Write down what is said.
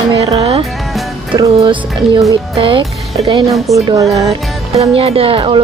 Merah, terus New Tech, harganya $60. Dalamnya ada.